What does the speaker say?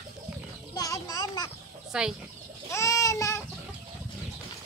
Say.